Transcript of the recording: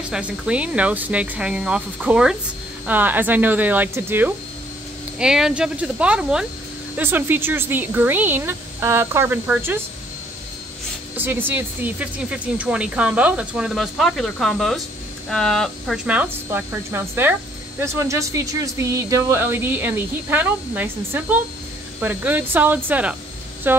Nice and clean, no snakes hanging off of cords, as I know they like to do. And jump into the bottom one. This one features the green carbon perches. So you can see it's the 15-15-20 combo. That's one of the most popular combos. Perch mounts, black perch mounts there. This one just features the double LED and the heat panel. Nice and simple, but a good solid setup. So